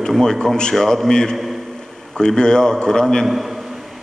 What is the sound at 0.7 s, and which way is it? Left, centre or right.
A man's voice, centre.